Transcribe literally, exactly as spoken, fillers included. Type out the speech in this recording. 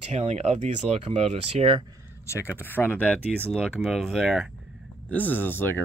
Detailing of these locomotives here. Check out the front of that diesel locomotive there. This is just like a